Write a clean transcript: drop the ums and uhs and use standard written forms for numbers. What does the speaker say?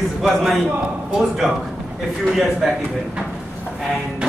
Was my postdoc a few years back even. And